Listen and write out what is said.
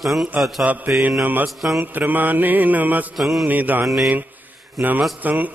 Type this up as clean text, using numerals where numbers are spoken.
अथापे नमस्तं प्रमाणे नमस्तं निदाने नमस्तं।